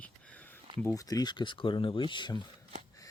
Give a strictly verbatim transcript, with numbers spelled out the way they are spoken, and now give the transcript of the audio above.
Був трішки з кореневищем.